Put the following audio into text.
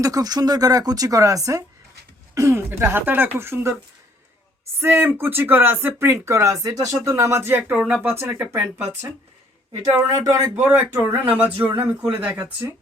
কিন্তু খুব সুন্দর করে কুচি করা আছে। এটা হাতাটা খুব সুন্দর সেম কুচি করা আছে, প্রিন্ট করা আছে। এটার সাথে নামাজি একটা ওড়না পাচ্ছেন, একটা প্যান্ট পাচ্ছেন। এটা ওড়নাটা অনেক বড় একটা ওড়না, নামাজি ওড়না। আমি খুলে দেখাচ্ছি।